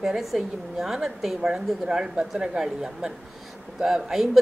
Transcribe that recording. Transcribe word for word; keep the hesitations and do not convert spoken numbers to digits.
பெற செய்யும் ஞானத்தை வழங்குகிறாள் பத்திரகாளி அம்மன். ஐம்பது.